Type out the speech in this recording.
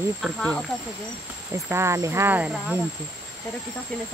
Porque Ajá, o sea, se ve. Está alejada de la gente. Pero quizás tiene.